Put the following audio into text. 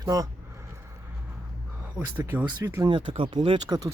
Ось таке освітлення, така поличка тут.